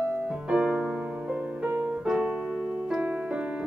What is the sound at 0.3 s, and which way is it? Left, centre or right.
Music, centre.